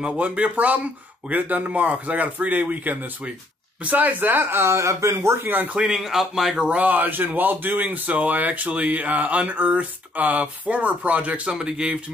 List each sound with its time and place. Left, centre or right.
0.2 s speech: right
5.5 s speech: right
5.9 s a man's voice: centre
6.8 s a man's voice: right; by 11.9 s centre